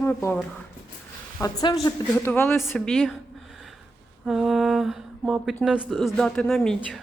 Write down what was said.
Поверх. А це вже підготували собі, мабуть, здати на мідь.